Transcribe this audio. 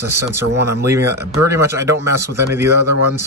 The sensor one, I'm leaving it pretty much. I don't mess with any of the other ones.